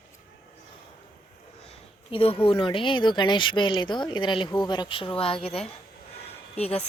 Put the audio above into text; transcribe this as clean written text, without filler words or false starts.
ಇದು ಹೂ ನೋಡಿ, ಇದು ಗಣೇಶ್ ಬೇಲ್ ಇದು. ಇದರಲ್ಲಿ ಹೂ ಬರೋಕ್ಕೆ ಶುರುವಾಗಿದೆ ಈಗ.